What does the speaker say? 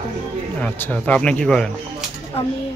আচ্ছা, তো আপনি কি করেন? আমি।